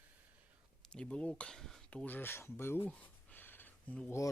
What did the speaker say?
І блок теж ж БУ. Ну,